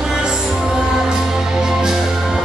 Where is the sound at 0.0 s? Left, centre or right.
Centre.